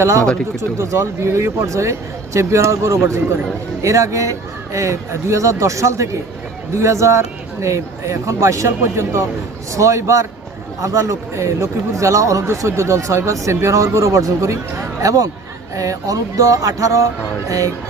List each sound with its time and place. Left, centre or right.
0.6 s speech: right